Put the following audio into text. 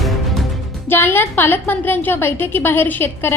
जालन्यात पालकमंत्र्यांच्या बैठकीबाहेर शेतकऱ्यांना.